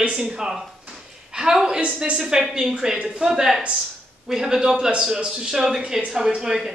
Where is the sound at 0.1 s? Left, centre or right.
Centre.